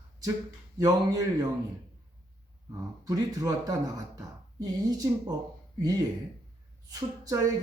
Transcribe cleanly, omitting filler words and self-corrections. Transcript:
즉 0101 불이 들어왔다 나갔다. 이 이진법 위에 숫자의